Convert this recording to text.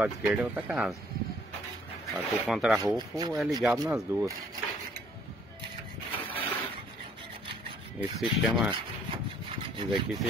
Lado esquerdo é outra casa. Só que o contrarrufo é ligado nas duas. Isso se chama. Isso aqui se